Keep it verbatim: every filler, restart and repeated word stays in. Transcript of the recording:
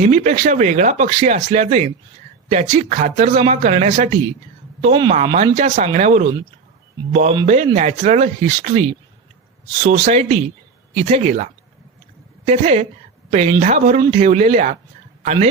नेहमीपेक्षा वेगळा पक्षी असल्याने त्याची खातरजमा करण्यासाठी तो मामांच्या सांगण्यावरून बॉम्बे natural history society इथे गेला. तेथे पेंढा भरून ठेवलेल्या अनेक.